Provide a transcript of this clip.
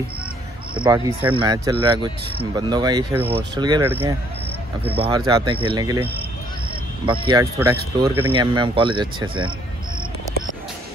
तो बाकी side match चल रहा है कुछ बंदों का, ये शायद हॉस्टल के लड़के हैं और फिर बाहर जाते हैं खेलने के लिए। बाकी आज थोड़ा एक्सप्लोर करेंगे MM कॉलेज अच्छे से।